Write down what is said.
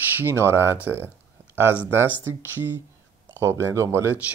کی ناراحته؟ از دست کی؟ خب، یعنی دنبال.